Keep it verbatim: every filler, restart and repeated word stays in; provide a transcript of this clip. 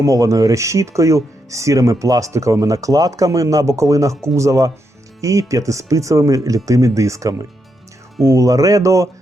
Хромованою решіткою, сірими пластиковими накладками на боковинах кузова і п'ятиспицевими літими дисками. У Ларедо.